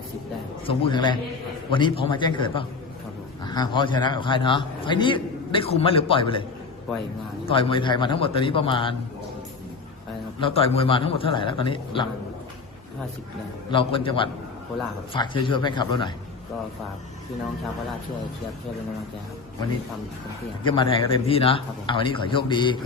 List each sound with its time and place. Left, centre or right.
0.6 s a man's voice: centre
7.4 s a man's voice: centre
10.4 s a man's voice: centre
13.7 s a man's voice: centre
20.7 s a man's voice: centre